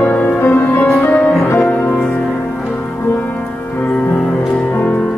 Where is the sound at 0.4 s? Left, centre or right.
Left.